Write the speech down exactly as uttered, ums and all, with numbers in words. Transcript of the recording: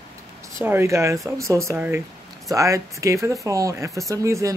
Sorry, guys. I'm so sorry. So I gave her the phone, and for some reason,